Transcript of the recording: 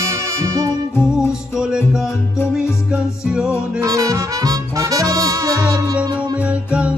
Y con gusto le canto mis canciones. Agradecerle no me alcanza.